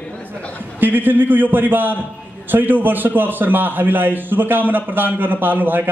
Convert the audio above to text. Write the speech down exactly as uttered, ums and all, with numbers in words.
TV फिल्मीको यो परिवार छैटौँ वर्षको अवसरमा हामीलाई शुभकामना प्रदान गर्न पाल्नुभएका।